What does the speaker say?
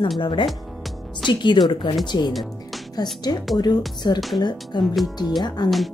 നമ്മളവിടെ സ്റ്റിക്ക് ചെയ്ത് കൊടുക്കുകയാണ് ചെയ്യുന്നത്. ഫസ്റ്റ് ഒരു സർക്കിള് കംപ്ലീറ്റ് ചെയ്യുക. അങ്ങനെ.